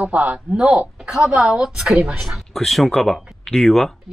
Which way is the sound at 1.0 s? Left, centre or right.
Centre.